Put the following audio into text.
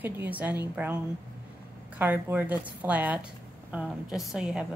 Could use any brown cardboard that's flat, just so you have a